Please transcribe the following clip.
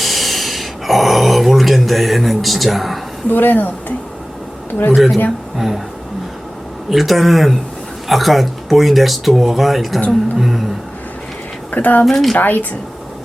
아, 모르겠는데 얘는 진짜. 노래는 어때? 노래도 그냥? 어. 일단은 아까 보이넥스트도어가 일단 좀 더. 그 다음은 라이즈.